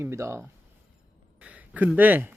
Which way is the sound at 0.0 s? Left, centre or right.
Right.